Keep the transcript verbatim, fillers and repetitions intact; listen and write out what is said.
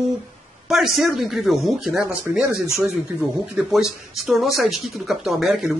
Parceiro do Incrível Hulk, né, nas primeiras edições do Incrível Hulk, depois se tornou sidekick do Capitão América, ele.